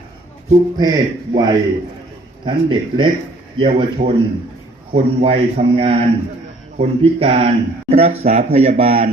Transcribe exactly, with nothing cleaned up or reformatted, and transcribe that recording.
ทุกเพศวัย ทั้งเด็กเล็ก เยาวชน คนวัยทำงาน คนพิการรักษาพยาบาล